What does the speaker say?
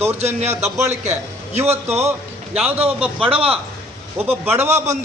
ದೌರ್ಜನ್ಯ, ದಬ್ಬಾಳಿಕೆ. ಇವತ್ತು ಯಾವುದೋ ಒಬ್ಬ ಬಡವ ಬಂದು.